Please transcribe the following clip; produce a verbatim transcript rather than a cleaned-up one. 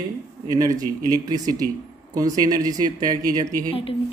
Energy, electricity कौन से energy से तैयार की जाती है? एटॉमिक।